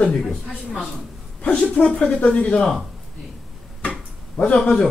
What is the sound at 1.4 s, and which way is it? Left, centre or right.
Speech, left.